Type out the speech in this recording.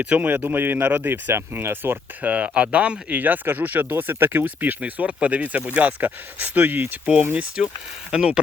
Цьому, я думаю, і народився сорт Адам. І я скажу, що досить таки успішний сорт. Подивіться, будь ласка, стоїть повністю. Ну,